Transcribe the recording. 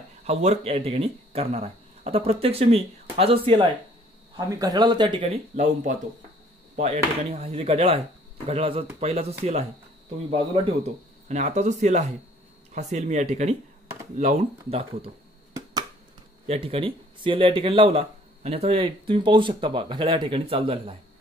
हा वर्क या ठिकाणी करणार आहे. आता प्रत्यक्ष मी हा जो सेल आहे हा मी घड्याळाला त्या ठिकाणी लावून पाहतो. या ठिकाणी हा जे घड्याळ आहे, घड्याळाचा पहिला जो सेल आहे तो मी बाजूला ठेवतो आणि आता जो सेल आहे हा सेल मी या ठिकाणी लावून दाखवतो. या ठिकाणी सेल या ठिकाणी लावला आणि आता तुम्ही पाहू शकता बा घड्याळ या ठिकाणी चालू झालेला आहे.